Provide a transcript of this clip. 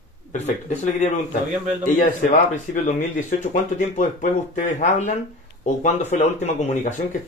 Perfecto, eso le quería preguntar. Noviembre del 2019. Ella se va a principios del 2018, ¿cuánto tiempo después ustedes hablan? ¿O cuándo fue la última comunicación que